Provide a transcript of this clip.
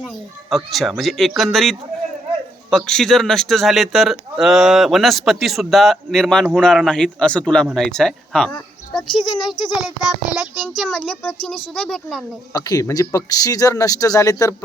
नाही. अच्छा, म्हणजे एकंदरीत पक्षी जर नष्ट झाले तर वनस्पती सुद्धा निर्माण होणार नाहीत असं तुला म्हणायचं आहे. हां. पक्षी जर नष्ट झाले तर आपल्याला त्यांच्यामधले प्रथिने सुद्धा भेटणार नाही. ओके, म्हणजे पक्षी जर नष्ट झाले तर.